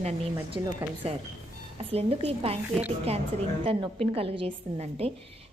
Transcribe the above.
నన్ను ఈ మధ్యలో కలిశారు. అసలు ఎందుకు ఈ ప్యాంక్రియాటిక్ క్యాన్సర్ ఇంత నొప్పిని కలుగజేస్తుందంటే,